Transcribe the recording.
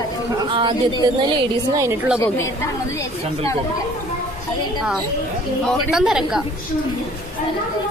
ആദ്യത്തെ ലേഡീസിന് കഴിഞ്ഞിട്ടുള്ള ബോഗി. ആ, മൊത്തം തിരക്കാം.